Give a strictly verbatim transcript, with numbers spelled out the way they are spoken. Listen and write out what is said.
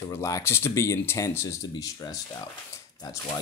To relax is to be intense, is to be stressed out. That's why.